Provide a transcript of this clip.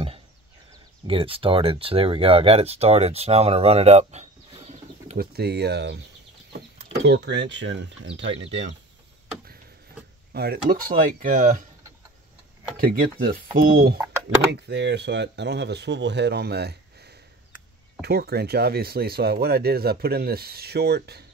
Get it started. So there we go. I got it started. So now I'm going to run it up with the torque wrench and tighten it down. All right, it looks like to get the full length there, so I don't have a swivel head on my torque wrench, obviously. So what I did is I put in this short